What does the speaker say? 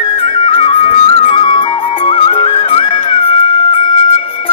(no speech)